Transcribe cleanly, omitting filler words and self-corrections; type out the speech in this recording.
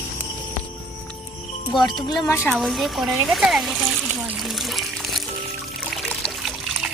গর্তগুলো মা শাবল দিয়ে করে রেখেছে, আর আমি এখানে একটু জল দিয়ে দিই।